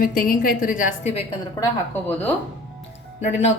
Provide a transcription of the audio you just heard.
ನಿಮಗೆ ತೆಂಗಿನಕಾಯಿ ತುರಿ ಜಾಸ್ತಿ ಬೇಕಂದ್ರೂ ಕೂಡ ಹಾಕ್ಕೋಬೋದು. ನೋಡಿ, ನಾವು.